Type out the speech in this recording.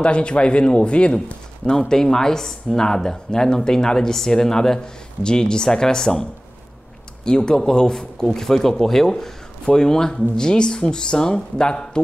A gente vai ver no ouvido, não tem mais nada, né? Não tem nada de cera, nada de secreção. E o que foi que ocorreu? Foi uma disfunção da